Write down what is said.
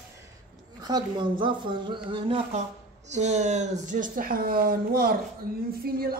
خدمة، نظافة، اناقة، الزجاج تاعها noir مفيني.